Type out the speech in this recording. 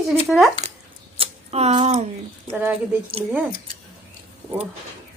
রে তোরা? আম। দাঁড়া, আগে দেখিনি। হ্যাঁ, ও।